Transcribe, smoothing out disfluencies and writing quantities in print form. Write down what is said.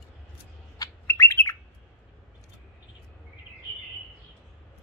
(no speech)